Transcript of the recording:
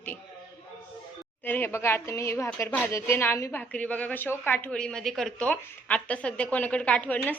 तर हे बघा, आता मी ही भाकर भाजवते ना. आम्ही भाकरी बघा कशा काठवळीमध्ये करतो. आत्ता सध्या कोणाकडे काठवड.